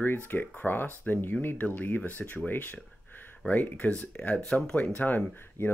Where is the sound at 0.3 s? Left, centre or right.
Left.